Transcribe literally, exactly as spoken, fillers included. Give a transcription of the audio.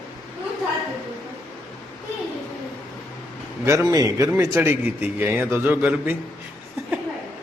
ગરમી ગરમી ચડી ગઈ હતી કે અહીંયા તો જો ગરમી.